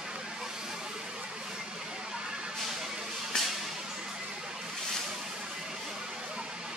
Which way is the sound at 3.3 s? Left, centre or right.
Centre.